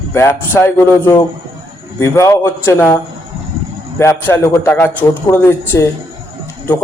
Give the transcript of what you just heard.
ব্যবসায় গোলযোগ, বিবাহ হচ্ছে না, ব্যবসায় লোকের টাকা চোট করে দিচ্ছে।